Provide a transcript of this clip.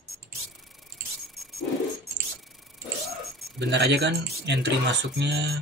Bentar aja kan entry masuknya.